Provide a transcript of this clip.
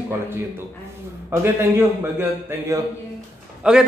Koleksi YouTube. Amin. Oke, thank you, Mbak Giot, thank you. Thank you. Oke.